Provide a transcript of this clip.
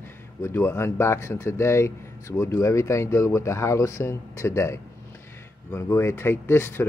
We'll do an unboxing today. So we'll do everything dealing with the Holosun today. We're going to go ahead and take this to